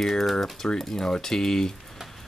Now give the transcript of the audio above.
Here, three, you know, a T.